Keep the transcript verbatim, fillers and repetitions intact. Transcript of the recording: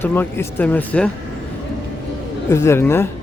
Oturmak istemesi üzerine.